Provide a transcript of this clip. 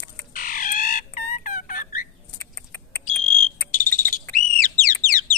(no speech)